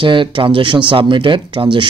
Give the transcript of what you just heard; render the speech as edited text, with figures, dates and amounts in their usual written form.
Transaction submitted, transaction.